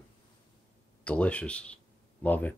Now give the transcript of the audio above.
Delicious. Love it.